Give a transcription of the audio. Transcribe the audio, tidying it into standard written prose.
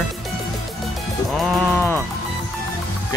Oh.